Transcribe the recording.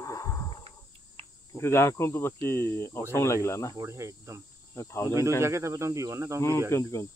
କିନ୍ତୁ ଯାହା କୁହନ୍ତୁ, ବାକି ଅସମ ଲାଗିଲା ନା? ବଢ଼ିଆ ଏକଦମ। ଥାଉଜେଣ୍ଡ। ଆଗେ ତାପରେ ତମେ ପିଇବ ନା? ତମେ ପିଅନ୍ତୁ, ପିଅନ୍ତୁ।